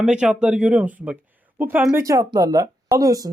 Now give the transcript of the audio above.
Pembe kağıtları görüyor musun? Bak. Bu pembe kağıtlarla alıyorsun.